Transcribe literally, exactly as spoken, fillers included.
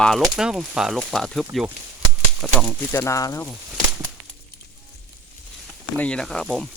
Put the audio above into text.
ป่ารกนะครับผมป่ารกป่าทึบอยู่ ก็ต้องพิจารณานะครับผม นี่นะครับผม